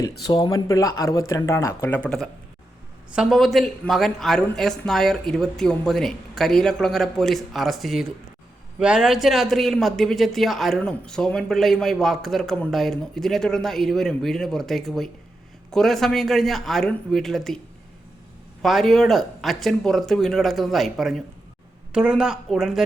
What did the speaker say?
സോമൻപിള്ള 62 കൊല്ലപ്പെട്ടത്. സംഭവത്തിൽ മകൻ Arun S Nair 29-നെ Kariyilakulangara police arrest ചെയ്തു. വ്യാഴാഴ്ച രാത്രിയിൽ മദ്യപിച്ചെത്തിയ അരുണും സോമൻപിള്ളയുമായി വാക്കുതർക്കമുണ്ടായിരുന്നു. ഇതിനെ തുടർന്ന് ഇരുവരും വീടിന് പുറത്തേക്ക് പോയി. കുറേ സമയം കഴിഞ്ഞ് അരുൺ വീട്ടിലെത്തി ഭാര്യയോട് അച്ഛൻ പുറത്ത് വീണ് കിടക്കുന്നതായി പറഞ്ഞു. തുടർന്ന് ഉടൻ തന്നെ.